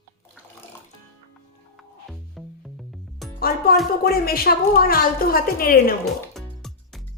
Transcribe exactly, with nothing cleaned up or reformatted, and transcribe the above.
অল্প অল্প করে মেশাবো আর আলতো হাতে নেড়ে নেব।